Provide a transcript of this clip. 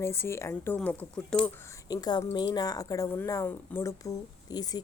అనేసి అంటూ మొక్కుకుంటూ ఇంకా మీనా అక్కడ ఉన్న ముడుపు తీసి.